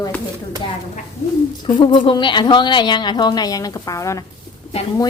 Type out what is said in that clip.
เห็นทุกอย่างค่ะ พุ่งพุ่งพุ่งพุ่งเนี่ยอ่ะทองได้ยังอ่ะทองได้ยังในกระเป๋าแล้วนะ ขโมย